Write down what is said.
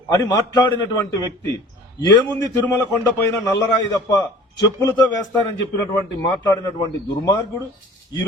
అని మాట్లాడినటువంటి వ్యక్తి, ఏముంది తిరుమల కొండపైన నల్లరాయి తప్ప చెప్పులతో వేస్తానని చెప్పినటువంటి మాట్లాడినటువంటి దుర్మార్గుడు ఈ.